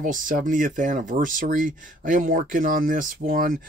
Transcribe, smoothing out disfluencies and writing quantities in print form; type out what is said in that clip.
70th anniversary. I am working on this one.